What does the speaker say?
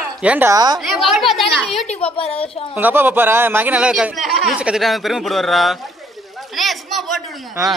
ஏன்டா? உங்க அப்பா பாப்பாரா? மகன் நல்லா நீச்சல் கத்துக்கிட்டாங்க, பெருமைப்படுவாரா? சும்மா போட்டு விடுங்க.